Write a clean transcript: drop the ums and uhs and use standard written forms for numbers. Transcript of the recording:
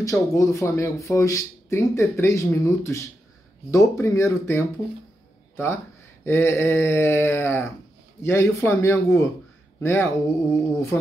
Ao gol do Flamengo foi aos 33 minutos do primeiro tempo, tá? E aí o Flamengo, né? O Flamengo